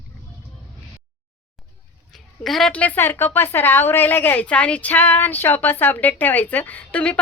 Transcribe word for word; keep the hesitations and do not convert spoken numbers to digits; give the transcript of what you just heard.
घरातले सारखं पसारा आवरायला घ्यायचा आणि छान शॉप असं अपडेट ठेवायचं तुम्ही.